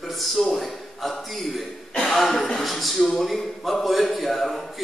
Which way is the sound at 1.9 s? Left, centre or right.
Centre.